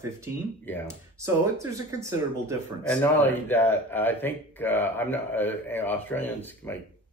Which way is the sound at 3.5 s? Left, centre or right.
Centre.